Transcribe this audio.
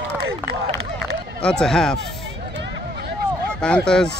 That's a half. Panthers.